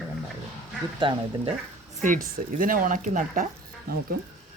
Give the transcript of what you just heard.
വിത്താണ് ഇതിന്റെ സീഡ്സ്. ഇതിനെ ഉണക്കി നട്ടാൽ നമുക്കും.